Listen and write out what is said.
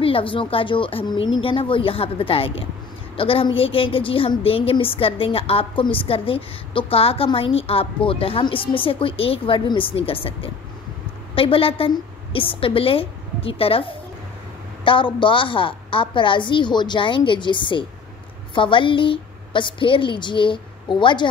लफ्ज़ों का जो मीनिंग है ना वो यहाँ पे बताया गया। तो अगर हम ये कहें कि जी हम देंगे मिस कर देंगे, आपको मिस कर दें, तो का का मायने आपको होता है, हम इसमें से कोई एक वर्ड भी मिस नहीं कर सकते। क़िबलतन, इस क़िबले की तरफ, तरदाहा, आप राज़ी हो जाएंगे जिससे, फ़वल्ली, बस फेर लीजिए, वजह।